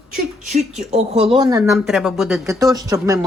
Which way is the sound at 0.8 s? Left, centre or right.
Right.